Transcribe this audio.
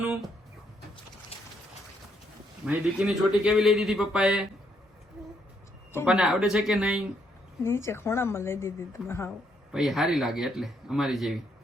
મારી દીકરીની ચોટી કેવી લઈ દીધી પપ્પાએ? પપ્પાને આવડે છે કે નહીં? નીચે ખૂણામાં લઈ દીધી તમે હાવ. પછી હારી લાગે એટલે અમારી જેવી.